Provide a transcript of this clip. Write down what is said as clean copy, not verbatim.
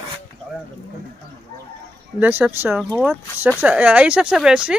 ده شفشة اهوت، الشفشة اي شفشة ب20.